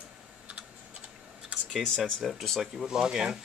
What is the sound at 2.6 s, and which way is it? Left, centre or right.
Speech, centre.